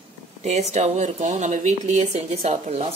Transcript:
டேஸ்டாகவும் இருக்கும். நம்ம வீட்லேயே செஞ்சு சாப்பிட்லாம்.